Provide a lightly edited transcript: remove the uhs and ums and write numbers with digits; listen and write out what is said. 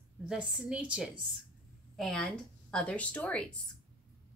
The Sneetches and Other Stories.